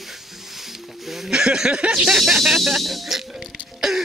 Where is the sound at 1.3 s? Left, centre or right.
Centre.